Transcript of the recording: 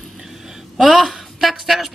Εντάξει, τέλος.